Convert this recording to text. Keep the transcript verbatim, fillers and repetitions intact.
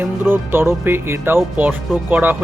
কেন্দ্র তরফে এটাও স্পষ্ট করা।